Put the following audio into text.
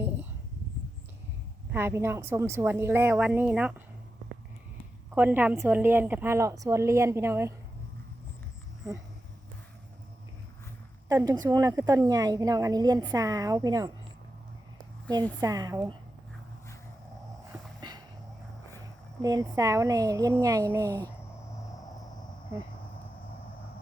พาพี่น้องชมสวนอีกแล้ววันนี้เนาะ คนทำสวนเรียนกับพาเลาะสวนเรียนพี่น้องเอ้ย ต้นสูงๆนะคือต้นใหญ่พี่น้อง อันนี้เลียนสาวพี่น้อง เลียนสาว เลียนสาวแน่เลียนใหญ่แน่